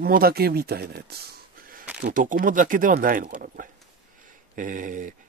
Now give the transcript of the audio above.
モだけみたいなやつ。ドコモだけではないのかな、これ。